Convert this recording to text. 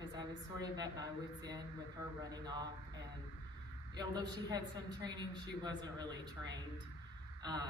Because I was sort of at my wit's end with her running off, and although she had some training, she wasn't really trained.